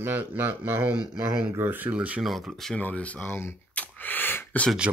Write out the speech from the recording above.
My homegirl Sheila, she know this. It's a